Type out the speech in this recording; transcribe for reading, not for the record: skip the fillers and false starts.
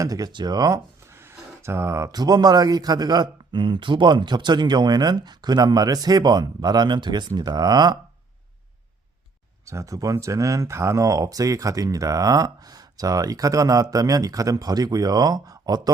되겠죠. 자, 두 번 말하기 카드가 두 번 겹쳐진 경우에는 그 낱말을 세 번 말하면 되겠습니다. 자, 두 번째는 단어 없애기 카드입니다. 자, 이 카드가 나왔다면 이 카드는 버리고요. 어떤